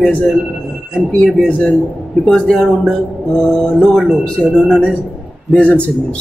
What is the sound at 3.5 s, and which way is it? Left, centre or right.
Speech, centre.